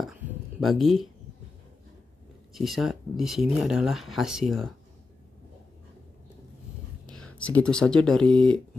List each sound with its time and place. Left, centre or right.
0.0 s a sound: centre
2.5 s speech: centre
7.1 s speech: centre